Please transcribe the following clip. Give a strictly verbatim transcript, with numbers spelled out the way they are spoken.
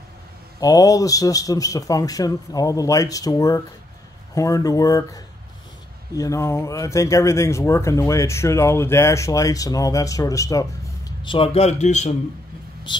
All the systems to function, all the lights to work, horn to work. You know, I think everything's working the way it should, all the dash lights and all that sort of stuff. So I've got to do some